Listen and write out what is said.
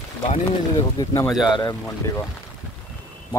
पानी में देखो कितना मज़ा आ रहा है मोंटी को।